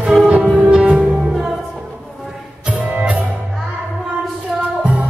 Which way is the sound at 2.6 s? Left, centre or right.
Right.